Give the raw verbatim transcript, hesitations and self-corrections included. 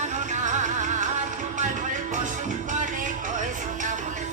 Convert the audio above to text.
না, তোমার ঘরে বসত করে কয় সোনা মনে।